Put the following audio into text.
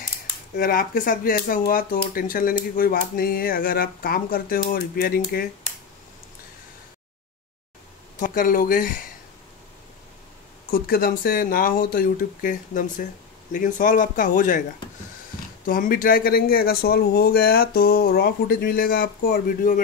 अगर आपके साथ भी ऐसा हुआ तो टेंशन लेने की कोई बात नहीं है। अगर आप काम करते हो रिपेयरिंग के तो कर लोगे, खुद के दम से ना हो तो यूट्यूब के दम से, लेकिन सॉल्व आपका हो जाएगा। तो हम भी ट्राई करेंगे, अगर सॉल्व हो गया तो रॉ फुटेज मिलेगा आपको और वीडियो में।